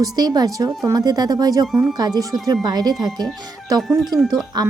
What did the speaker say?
বুঝতেই পারছো, তোমাদের দাদাভাই যখন কাজের সূত্রে বাইরে থাকে তখন কিন্তু।